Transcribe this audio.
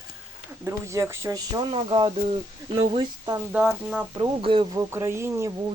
Друзі, якщо що, нагадую, новий стандарт напруги в Україні був.